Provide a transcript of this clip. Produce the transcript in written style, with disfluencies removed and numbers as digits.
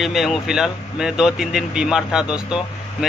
में हूँ फ़िलहाल। मैं 2-3 दिन बीमार था दोस्तों।